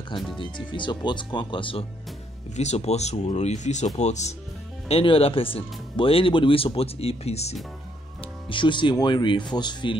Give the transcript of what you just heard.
Candidate. If you support Kwankwaso, if you support Sowore, if you support any other person, but anybody will support APC, e show say e wan reinforce feeling.